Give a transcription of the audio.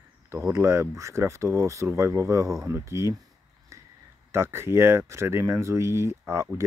Tohodle bushcraftovo survivalového hnutí, tak je předimenzují a udělají.